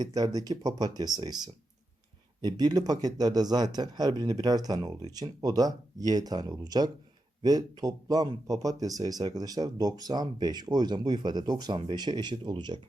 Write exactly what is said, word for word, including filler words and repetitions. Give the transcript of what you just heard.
Paketlerdeki papatya sayısı. E, birli paketlerde zaten her birinde birer tane olduğu için o da y tane olacak. Ve toplam papatya sayısı arkadaşlar doksan beş. O yüzden bu ifade doksan beşe eşit olacak.